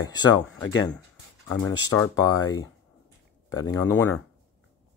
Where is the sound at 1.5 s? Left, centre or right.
Left.